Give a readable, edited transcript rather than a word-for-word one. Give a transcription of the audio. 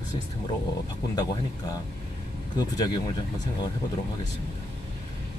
시스템으로 바꾼다고 하니까 그 부작용을 좀 한번 생각을 해보도록 하겠습니다.